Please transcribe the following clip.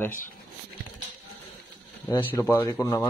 A ver si lo puedo abrir con una mano.